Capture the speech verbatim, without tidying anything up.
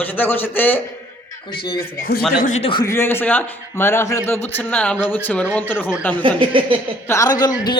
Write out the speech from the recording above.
খুশিতে খুশিতে খুশি হয়ে গেছে। খুশিতে খুশিতে খুশি হয়ে গেছে গা। মানে আপনারা তো বুঝছেন না, আমরা বুঝছি, মানে অন্তরের খবরটা আমরা জানি। তো আরেকজন দুজন।